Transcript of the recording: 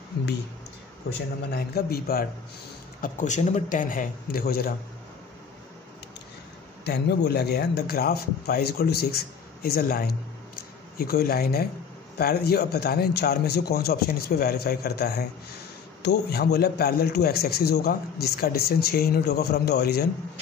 B. Question number 9 का B part. अब question number 10 है, देखो ज़रा 10 में बोला गया the graph y equal to 6 is a line. ये कोई लाइन है, ये अब बताना है इन चार में से कौन सा ऑप्शन इस पर वेरीफाई करता है। तो यहाँ बोला parallel to x axis होगा जिसका डिस्टेंस 6 यूनिट होगा from the origin.